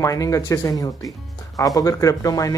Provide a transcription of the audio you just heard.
Mining अच्छे से नहीं होती। आप अगर क्रिप्टो माइनिंग